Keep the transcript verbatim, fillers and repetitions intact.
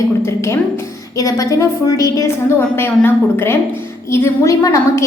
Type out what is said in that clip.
கொடுத்துருக்கேன். இதை பற்றின ஃபுல் டீட்டெயில்ஸ் வந்து ஒன் பை ஒன்னாக கொடுக்குறேன். இது மூலிமா நமக்கு.